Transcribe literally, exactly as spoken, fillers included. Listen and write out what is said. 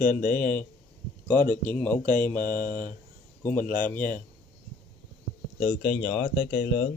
Kênh để có được những mẫu cây mà của mình làm nha, từ cây nhỏ tới cây lớn.